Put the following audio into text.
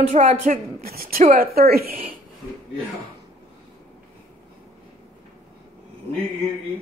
Try two out of three. Yeah. You.